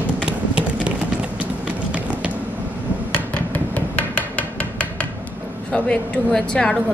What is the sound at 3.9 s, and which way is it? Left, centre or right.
Hammer, centre.